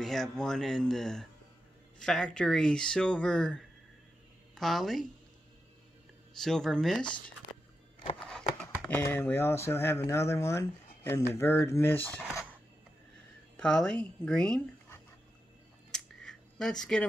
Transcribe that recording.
We have one in the factory silver poly, silver mist, and we also have another one in the Verdmist poly green. Let's get them.